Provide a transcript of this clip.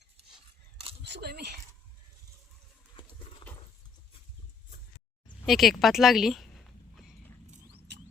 एक एक पात लागली.